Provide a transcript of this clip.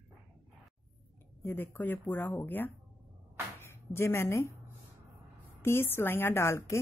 ये देखो ये पूरा हो गया। ये मैंने 30 सिलाइयाँ डाल के।